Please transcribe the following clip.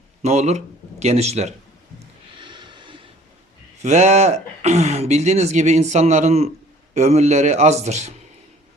Ne olur? Genişler. Ve bildiğiniz gibi insanların ömürleri azdır.